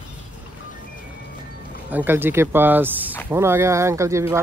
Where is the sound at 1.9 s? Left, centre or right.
Centre.